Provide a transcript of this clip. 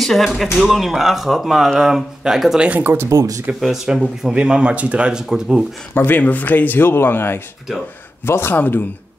Deze heb ik echt heel lang niet meer aangehad, maar ja, ik had alleen geen korte broek. Dus ik heb het zwembroekje van Wim aan, maar het ziet eruit als een korte broek. Maar Wim, we vergeten iets heel belangrijks. Vertel. Wat gaan we doen?